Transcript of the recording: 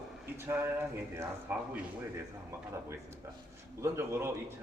이 차량에 대한 사고 유무에 대해서 한번 알아보겠습니다. 우선적으로 이